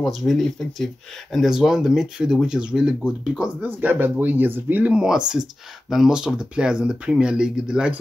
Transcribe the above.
Was really effective, and as well in the midfield, which is really good, because this guy, by the way, he has really more assists than most of the players in the Premier League, the likes